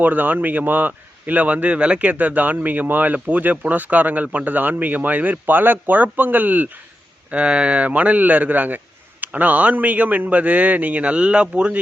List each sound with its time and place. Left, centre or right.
0.0 s speech: right
7.3 s speech: right